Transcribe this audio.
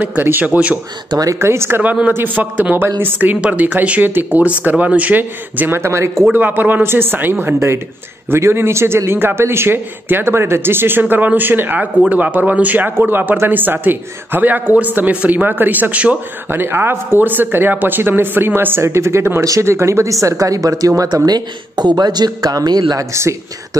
કરી શકો છો. તમારે કંઈ જ કરવાનું નથી, ફક્ત મોબાઈલની સ્ક્રીન પર દેખાય છે તે કોર્સ કરવાનો છે, જેમાં તમારે કોડ વાપરવાનો છે સાઈમ 100. વિડીયોની નીચે જે લિંક આપેલી છે ત્યાં તમારે રજિસ્ટ્રેશન કરવાનું છે અને આ કોડ વાપરવાનું છે. આ કોડ વાપરતાની સાથે હવે આ કોર્સ તમે ફ્રીમાં કરી શકશો અને આ કોર્સ કર્યા પછી તમને ફ્રીમાં સર્ટિફિકેટ મળશે, જે ઘણી બધી સરકારી ભરતીઓમાં તમને ખૂબ જ કામે લાગશે. તો